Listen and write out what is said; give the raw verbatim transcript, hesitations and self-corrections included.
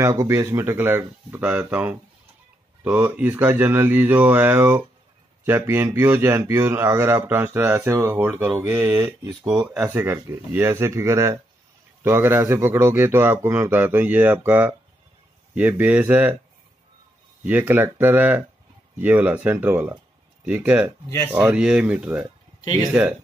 मैं आपको base emitter collector बता देता हूँ। तो इसका जनरली जो है वो चाहे P N P हो चाहे एन पी हो, अगर आप ट्रांजिस्टर ऐसे होल्ड करोगे इसको ऐसे करके, ये ऐसे फिगर है, तो अगर ऐसे पकड़ोगे तो आपको मैं बता देता हूँ, ये आपका ये बेस है, ये कलेक्टर है, ये वाला सेंटर वाला, ठीक है, और ये मीटर है, ठीक है।